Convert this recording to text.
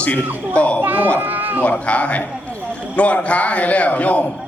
ศิษย์ก็นวดขาให้ นวดขาให้แล้วโยม